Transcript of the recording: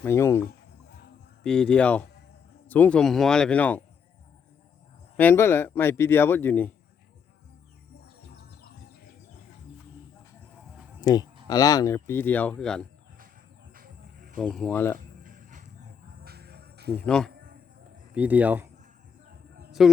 ไม้ยูงนี่ ปีเดียว สูงท่วมหัวเลยพี่น้อง แม่นเบิดแหละ ไม้ปีเดียวเบิดอยู่นี่ นี่ อาล่างนี่ปีเดียวคือกัน ท่วมหัวแล้ว นี่เนาะ ปีเดียว